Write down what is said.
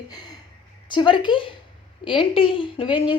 చివరికి ఏంటి నువ్వేం చేసావు?